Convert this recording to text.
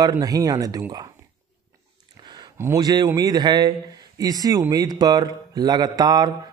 नहीं आने दूंगा। मुझे उम्मीद है, इसी उम्मीद पर लगातार।